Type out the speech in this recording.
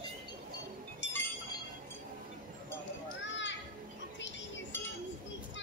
I'm taking your sweet, sweet.